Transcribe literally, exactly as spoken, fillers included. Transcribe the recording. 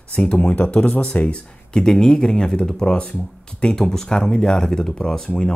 Sinto muito a todos vocês que denigrem a vida do próximo, que tentam buscar humilhar a vida do próximo e não.